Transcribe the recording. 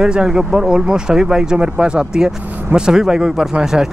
मेरे चैनल के ऊपर ऑलमोस्ट सभी बाइक जो मेरे पास आती है मैं सभी बाइकों की परफॉर्मेंस टेस्ट।